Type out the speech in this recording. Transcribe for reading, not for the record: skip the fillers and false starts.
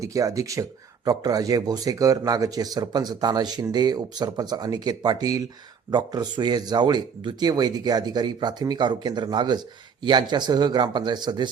वैद्यकीय अधीक्षक डॉक्टर अजय भोसेकर, नागजचे सरपंच तानाजी शिंदे, उपसरपंच अनिकेत पाटील, डॉक्टर सुयश जावळे, द्वितीय वैद्यकीय अधिकारी, प्राथमिक आरोग्य केंद्र नागज यांच्यासह ग्रामपंचायत सदस्य.